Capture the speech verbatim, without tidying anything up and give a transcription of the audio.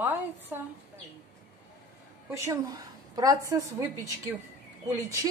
В общем, процесс выпечки куличей.